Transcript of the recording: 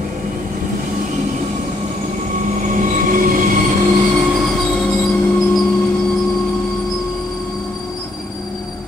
(no speech)